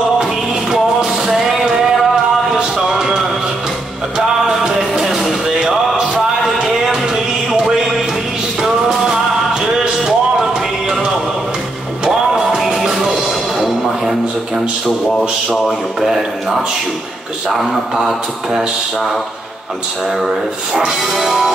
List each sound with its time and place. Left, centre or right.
0.9 s music: centre
2.6 s a sound: centre
4.4 s music: centre
8.5 s music: centre
12.0 s music: centre
17.5 s speech: centre
20.2 s speech: centre